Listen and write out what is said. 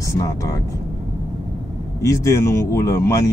Nah, dog. He's doing all the money.